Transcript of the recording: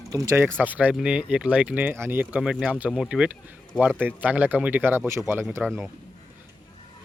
तुमच्या एक सबस्क्राईबने, एक लाईकने आणि एक कमेंटने आमचं मोटिवेट वाढतंय. चांगल्या कमेंटी करा पशुपालक मित्रांनो.